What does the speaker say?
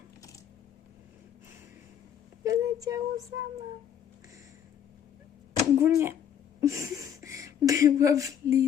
Wyleciało sama. Ogólnie była w